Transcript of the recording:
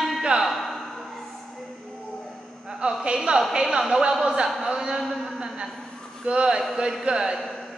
Go. Okay, low, no elbows up. No, no, no, no, no, no. Good, good, good.